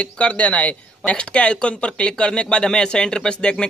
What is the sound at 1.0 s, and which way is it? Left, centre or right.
Speech, left.